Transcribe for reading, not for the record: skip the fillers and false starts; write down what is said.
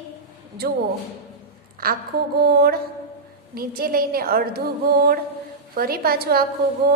જુઓ, આખું ગોળ, નીચે લઈને અડધું ગોળ, ફરી પાછું આખું ગોળ.